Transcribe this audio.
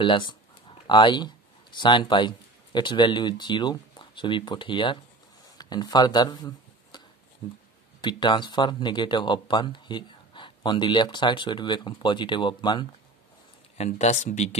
plus I sin pi, its value is 0, so we put here, and further we transfer negative of 1 on the left side, so it will become positive of 1, and thus we